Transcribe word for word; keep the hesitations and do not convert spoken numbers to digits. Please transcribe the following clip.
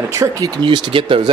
A trick you can use to get those